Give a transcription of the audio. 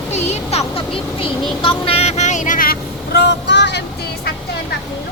ปี 22กับ24 มีกล้องหน้าให้นะคะ โลโก้ MG ชัดเจนแบบนี้.